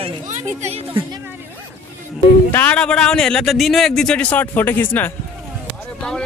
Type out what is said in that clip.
टाढाबाट आउनेहरूलाई त दिनु एक दुईचोटि सर्ट फोटो खिच्न।